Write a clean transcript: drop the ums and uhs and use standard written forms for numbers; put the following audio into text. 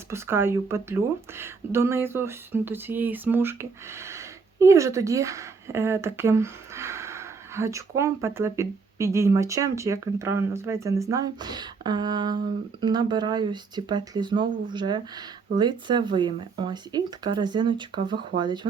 Спускаю петлю донизу, до цієї смужки, і вже тоді таким гачком, петлепідіймачем, чи як він правильно називається, не знаю, набираю ці петлі знову вже лицевими. Ось, і така резиночка виходить.